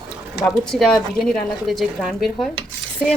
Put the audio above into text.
বাবুর্চিরা বিরিয়ানি রান্না করে যে ঘ্রাণ বের হয়, সেম।